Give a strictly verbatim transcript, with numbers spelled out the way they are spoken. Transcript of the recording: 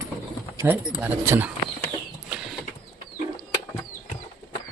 হ্যাঁ, দাঁড়াচ্ছে না।